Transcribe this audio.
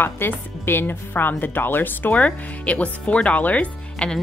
Got this bin from the dollar store. It was $4, and then